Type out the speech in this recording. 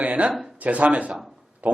제3의 성.